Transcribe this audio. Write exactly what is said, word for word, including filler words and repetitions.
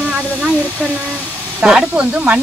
அதில் தான் இருக்கணும். அடுப்பு வந்து மண்.